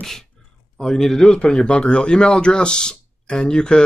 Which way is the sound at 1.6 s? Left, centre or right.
Centre.